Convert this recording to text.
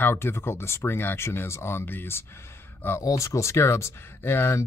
How difficult the spring action is on these old school Scarabs. And